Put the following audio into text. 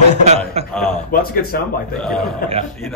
Well, that's a good soundbite. Thank you. Yeah.